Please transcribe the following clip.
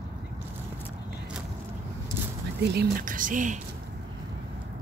Madilim na kasi.